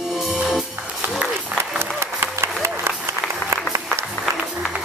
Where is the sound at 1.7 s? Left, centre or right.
Right.